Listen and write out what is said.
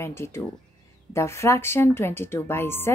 22. The fraction 22 by 7.